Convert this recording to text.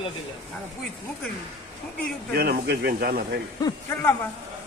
હાલો, પૂછ, શું કર્યું? શું કર્યું? જો ને મુકેશભાઈ ચાના થઈ. કેટલામાં?